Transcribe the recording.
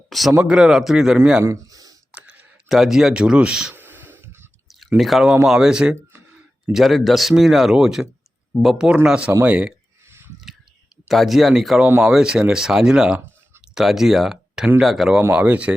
સમગ્ર રાત્રિ દરમિયાન તાજિયા જુલુસ નીકાળવામાં આવે છે, જ્યારે દસમીના રોજ બપોરના સમયે તાજિયા નીકાળવામાં આવે છે અને સાંજના તાજિયા ઠંડા કરવામાં આવે છે.